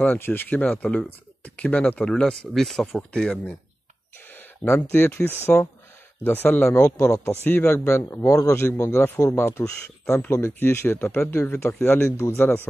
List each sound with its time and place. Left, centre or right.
0.0 s speech: left
0.6 s speech: left
4.3 s a sound: left
4.7 s speech: left
6.7 s speech: left
7.4 s speech: left
8.7 s speech: left